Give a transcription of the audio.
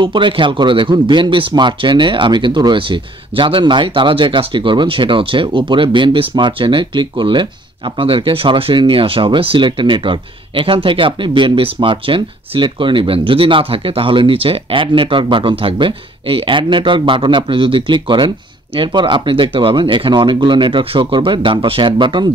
উপরে খেয়াল করে দেখুন, বিএনবি স্মার্ট চেনে আমি কিন্তু রয়েছি। যাদের নাই তারা যে কাজটি করবেন সেটা হচ্ছে উপরে বিএনবি স্মার্ট চেনে ক্লিক করলে আপনাদেরকে সরাসরি নিয়ে আসা হবে সিলেক্ট নেটওয়ার্ক। এখান থেকে আপনি BNB smart chain select করে নেবেন। যদি না থাকে তাহলে নিচে add network button থাকবে। এই অ্যাড নেটওয়ার্ক বাটনে আপনি যদি ক্লিক করেন, এরপর আপনি দেখতে পাবেন এখানে অনেকগুলো নেটওয়ার্ক শো করবে। ডান পাশে অ্যাড বাটন।